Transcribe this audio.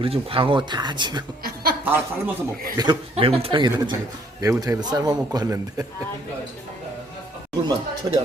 우리 지금 광어 다 지금 다 삶아서 먹고. 매운탕에다 삶아 먹고 왔는데. 불만 처리 안.